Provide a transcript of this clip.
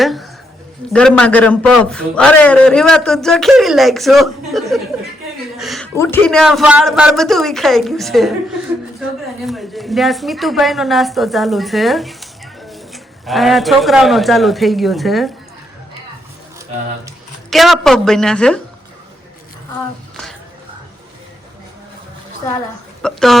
ગરમા ગરમ પફ. અરે અરે રીવા, તું જો કેવી લાગશો. ઉઠીને આ વાળ બાળ બધું વિખાઈ ગયું છે. ત્યાં સ્મિતુભાઈ નો નાસ્તો ચાલુ છે, અહીંયા છોકરાઓનો ચાલુ થઈ ગયો છે. કેવા પફ બન્યા છે? સારા. તો.